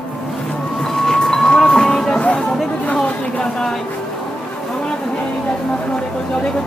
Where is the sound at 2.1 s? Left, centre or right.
Left.